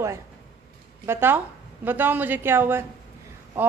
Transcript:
हुआ है? बताओ बताओ मुझे क्या हुआ है।